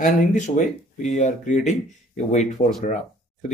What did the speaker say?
And in this way, we are creating a WaitFor graph.